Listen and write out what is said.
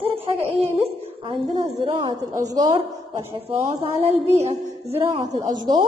تالت حاجة إيه يا مس؟ عندنا زراعة الأشجار والحفاظ على البيئة. زراعة الأشجار.